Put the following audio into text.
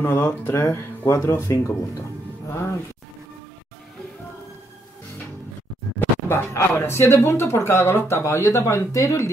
1, 2, 3, 4, 5 puntos. Vale, ahora 7 puntos por cada color tapado. Yo he tapado entero el